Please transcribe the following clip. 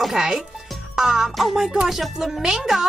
Okay. Oh my gosh, a flamingo.